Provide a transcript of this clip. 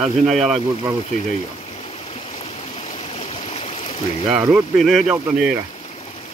Fazendo aí a lagoa pra vocês aí, ó. Garoto Beleza de Altaneira.